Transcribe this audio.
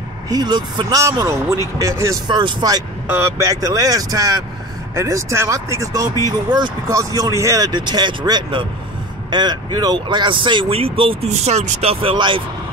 He looked phenomenal when his first fight back the last time. And this time I think it's going to be even worse because he only had a detached retina. And, you know, like I say, when you go through certain stuff in life,